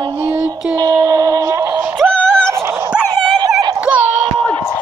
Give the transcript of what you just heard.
You do. Just believe in God.